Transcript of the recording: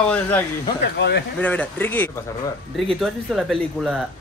Desde aquí, no te jodes. Mira, mira, Ricky. ¿Qué pasa, Robert? Ricky, ¿tú has visto la película?